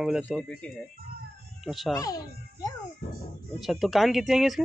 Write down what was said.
बोले तो। बेटी है। अच्छा, तो कान कितने आएंगे इसके?